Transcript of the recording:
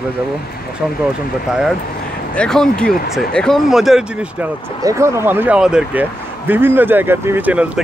যাবো। অসংখ্য অসংখ্য টায়ার্ড। এখন কি হচ্ছে, এখন মজার জিনিসটা হচ্ছে, এখন মানুষ আমাদেরকে বিভিন্ন জায়গায় টিভি চ্যানেল থেকে।